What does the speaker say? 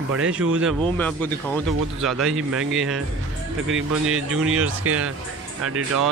बड़े शूज़ हैं वो मैं आपको दिखाऊं तो वो तो ज़्यादा ही महंगे हैं। तकरीबन ये जूनियर्स के हैं, एडिडास।